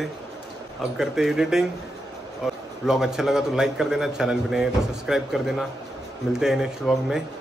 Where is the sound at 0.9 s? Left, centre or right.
Centre.